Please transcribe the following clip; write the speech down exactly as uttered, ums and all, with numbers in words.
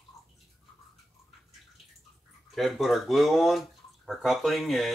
Go ahead and put our glue on, our coupling, and